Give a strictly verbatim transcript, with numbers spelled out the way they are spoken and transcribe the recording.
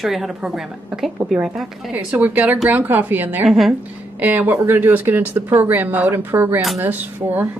Show you how to program it. Okay, we'll be right back. Okay, so we've got our ground coffee in there. Mm-hmm. And what we're gonna do is get into the program mode and program this for